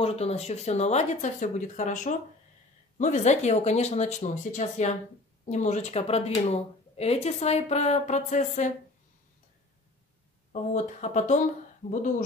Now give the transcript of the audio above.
Может, у нас еще все наладится, все будет хорошо. Но вязать я его, конечно, начну. Сейчас я немножечко продвину эти свои процессы. Вот, а потом буду уже.